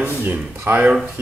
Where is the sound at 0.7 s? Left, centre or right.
Right.